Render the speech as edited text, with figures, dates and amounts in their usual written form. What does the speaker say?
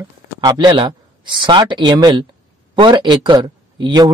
आपल्याला 60 ml पर एकर एवढी.